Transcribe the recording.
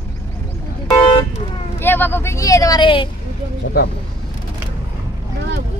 ଏ ବାବୁ, ବିକି ଏ ଦେବାରେ।